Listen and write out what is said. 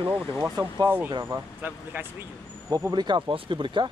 De novo, vamos a São Paulo gravar. Você vai publicar esse vídeo? Vou publicar, posso publicar?